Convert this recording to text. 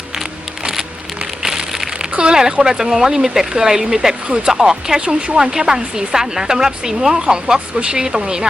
คือหลายๆคนอาจจะงงว่า limited คืออะไร limited คือจะออกแค่ช่วงๆ แค่บาง season นะสำหรับสีม่วงของพวก squishy ตรงนี้เนี่ย